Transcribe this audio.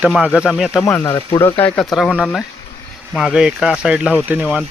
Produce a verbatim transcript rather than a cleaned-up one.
तर मागंच आम्ही आता मळणार आहे. पुढं काय कचरा होणार नाही, मागं एका साईडला होते निवांत.